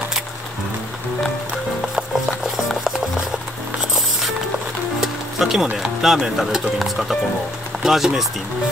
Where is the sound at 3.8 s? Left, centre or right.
Centre.